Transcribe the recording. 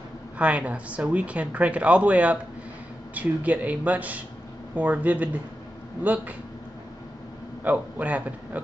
high enough. So we can crank it all the way up to get a much more vivid look. Oh, what happened?